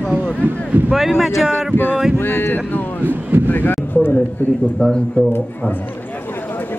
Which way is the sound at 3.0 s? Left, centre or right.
Right.